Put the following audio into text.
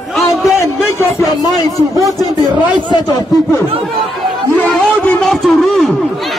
And then make up your mind to vote in the right set of people. You are old enough to rule.